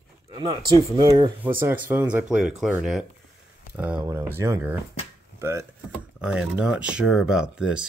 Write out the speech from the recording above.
I'm not too familiar with saxophones. I played a clarinet when I was younger, but I am not sure about this.